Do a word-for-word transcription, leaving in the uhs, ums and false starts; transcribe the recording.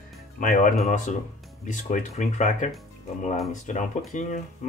Maior no nosso biscoito cream cracker. Vamos lá misturar um pouquinho.